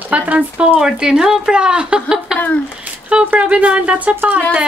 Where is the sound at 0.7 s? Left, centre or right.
Centre.